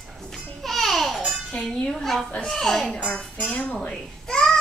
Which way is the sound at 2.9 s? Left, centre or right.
Centre.